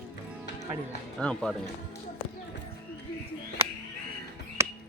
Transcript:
பாடிடலாம். பாடுங்க.